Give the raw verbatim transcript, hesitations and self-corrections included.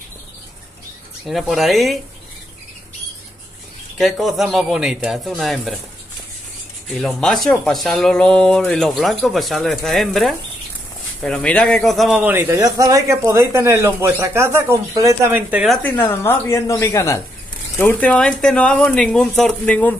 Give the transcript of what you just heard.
Mira por ahí. Qué cosa más bonita. Esta es una hembra. Y los machos, para echarlos los, y los blancos, para echarle esa hembra. Pero mira qué cosa más bonita. Ya sabéis que podéis tenerlo en vuestra casa completamente gratis, nada más viendo mi canal. Que últimamente no hago ningún ningún.